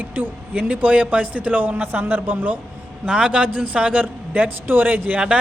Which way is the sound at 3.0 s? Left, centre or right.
Right.